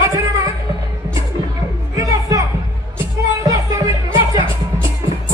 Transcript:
Watch it, man. You go so. Go on, go so with me. Watch out.